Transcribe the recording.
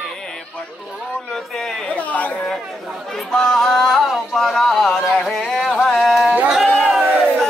बतूल देकर रुतबा बढ़ा रहे हैं।